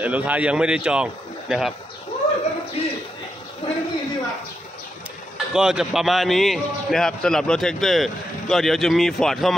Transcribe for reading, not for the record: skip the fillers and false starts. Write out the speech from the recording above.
แต่ลูกค้ายังไม่ได้จองนะครับ ก็จะประมาณนี้นะครับสำหรับรถแทรกเตอร์ ก็เดี๋ยวจะมีฟอร์ดเข้ามา